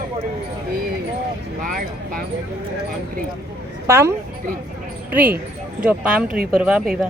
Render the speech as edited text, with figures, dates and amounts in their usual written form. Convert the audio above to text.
એ માળ palm tree. Palm tree. જો, palm tree પર. વાહ ભાઈ વાહ.